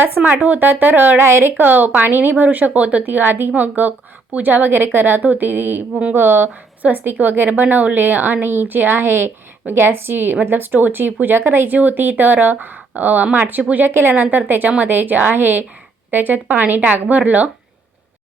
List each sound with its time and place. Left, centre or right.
0.2 s a woman's voice: right
1.3 s a woman's voice: right
13.6 s speech: right
13.8 s a woman's voice: right